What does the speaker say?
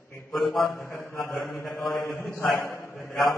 કે કોઈ પણ ઘટકના દળની ટકાવારી એટલે શું થાય? કે દ્રાવણ.